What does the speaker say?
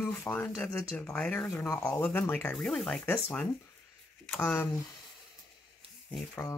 Fond of the dividers, or not all of them. Like, I really like this one. April,